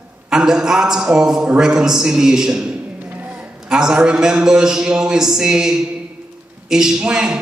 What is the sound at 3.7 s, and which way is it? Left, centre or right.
A man's voice, centre.